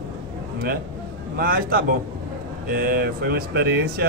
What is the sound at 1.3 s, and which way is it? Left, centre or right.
Speech, right.